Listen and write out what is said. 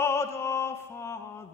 God our Father.